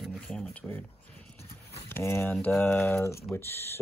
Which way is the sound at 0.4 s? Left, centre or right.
Left.